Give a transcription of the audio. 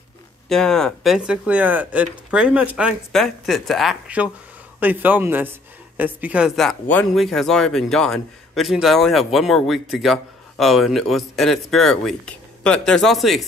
Yeah, basically, it's pretty much unexpected to actually film this. It's because that 1 week has already been gone, which means I only have one more week to go. Oh, and it's Spirit Week. But there's also